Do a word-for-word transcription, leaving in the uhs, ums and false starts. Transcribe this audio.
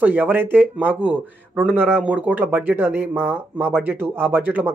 So ఎవరైతే మాకు రెండున్నర మూడు కోట్ల బడ్జెట్ అది మా మా బడ్జెట్, ఆ బడ్జెట్లో మాకు.